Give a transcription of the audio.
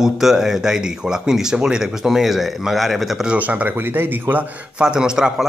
Da edicola. Quindi se volete questo mese, magari avete preso sempre quelli da edicola, fate uno strappo alla